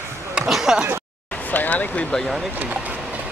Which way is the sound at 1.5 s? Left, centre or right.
Left.